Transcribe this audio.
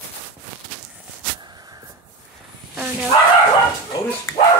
Oh no. Otis.